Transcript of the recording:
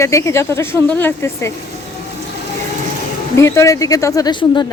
দেখে যতটা সুন্দর লাগতেছে, ভেতরের দিকে ততটা সুন্দর না।